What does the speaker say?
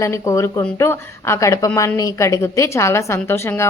కోరుకుంటూ ఆ కడపమాన్ని కడిగితే చాలా సంతోషంగా.